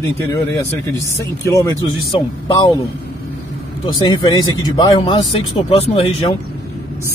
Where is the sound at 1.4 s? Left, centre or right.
Centre.